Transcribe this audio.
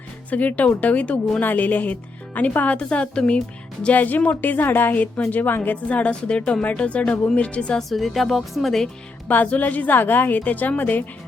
सगळी टवटवीत उगवून आलेली आहेत. आणि पाहतच आहात तुम्ही, ज्या जी मोठी झाडं आहेत, म्हणजे वांग्याचं झाड असू दे, टोमॅटोचं, ढबू मिरचीचं असू दे, त्या बॉक्समध्ये बाजूला जी जागा आहे त्याच्यामध्ये.